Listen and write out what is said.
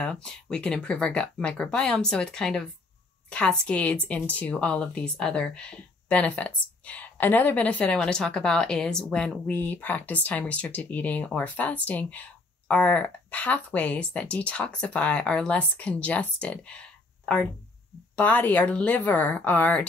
We can improve our gut microbiome. So it kind of cascades into all of these other benefits. Another benefit I want to talk about is when we practice time-restricted eating or fasting, our pathways that detoxify are less congested. Our body, our liver, our